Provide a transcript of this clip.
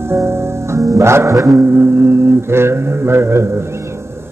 I couldn't care less.